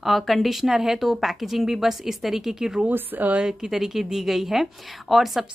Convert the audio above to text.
Conditioner है, तो packaging भी बस इस तरीके की रोज़ की तरीके दी गई है। और सबसे